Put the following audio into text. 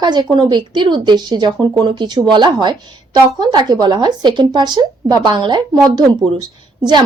যে কোনো ব্যক্তির উদ্দেশ্যে যখন কোনো কিছু বলা হয়, তখন তাকে বলা হয় সেকেন্ড পার্সন বা বাংলায় মধ্যম পুরুষ। যেমন।